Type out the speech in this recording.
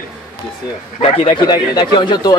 Aqui assim, ó. Daqui onde eu tô.